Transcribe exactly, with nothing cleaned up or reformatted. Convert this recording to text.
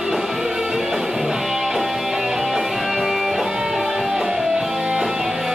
(no speech)